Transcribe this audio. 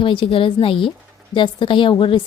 ठेवायची गरज नाही आहे. जास्त काही अवघड रेसिपी.